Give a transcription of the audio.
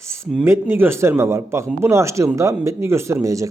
Metni gösterme var. Bakın bunu açtığımda metni göstermeyecek.